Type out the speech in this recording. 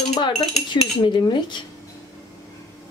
Bardak 200 milimlik.